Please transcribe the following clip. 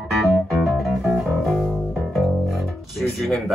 90年代。